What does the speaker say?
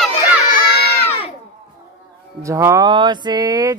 झ से।